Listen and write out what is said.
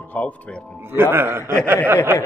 Verkauft werden. Ja.